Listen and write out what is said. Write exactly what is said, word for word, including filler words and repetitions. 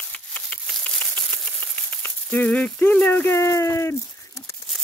Dygtig, Logan.